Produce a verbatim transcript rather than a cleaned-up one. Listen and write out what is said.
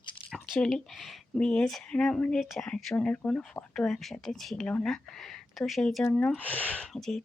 Actually বিয়ে ছাড়া আমাদের চারজনের কোনো ফটো একসাথে ছিল না, তো সেই জন্য যে।